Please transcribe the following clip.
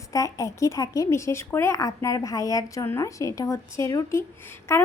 একই থাকে, বিশেষ করে আপনার ভাইয়ার জন্য, সেটা হচ্ছে রুটি। কারণ।